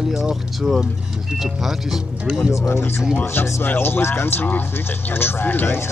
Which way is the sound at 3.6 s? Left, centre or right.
Left.